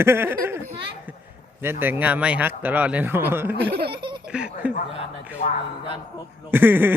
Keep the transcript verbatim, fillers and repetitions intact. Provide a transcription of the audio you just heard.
ยันแต่งาไม้ฮักตลอดเลยเนาะ ยานนะโจนี่ยานครบลง.